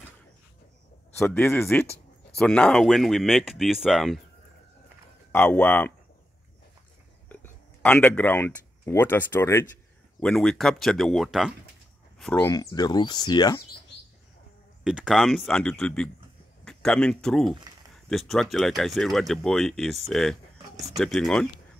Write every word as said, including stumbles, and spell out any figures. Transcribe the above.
So this is it. So now when we make this um, our underground water storage, when we capture the water from the roofs here, it comes and it will be coming through the structure, like I said, what the boy is uh, stepping on.